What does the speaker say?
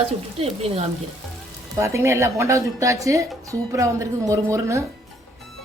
சுட்டுட்டு எப்படின்னு காமிக்கிறேன். பார்த்தீங்கன்னா எல்லா போண்டாவும் சுட்டாச்சு. சூப்பராக வந்திருக்குது மொறு மொறுன்னு.